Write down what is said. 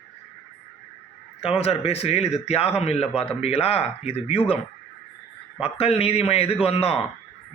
Kamal sir பேசுகையில், இது தியாகம் இல்லைப்பா தம்பிகளா, இது வியூகம். மக்கள் நீதி மய்யம் எதுக்கு வந்தோம்?